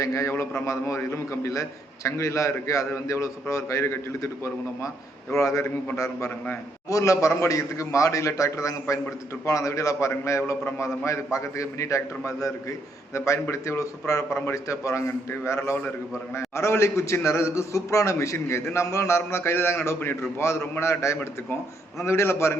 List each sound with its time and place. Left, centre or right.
0.0 s a man's voice: left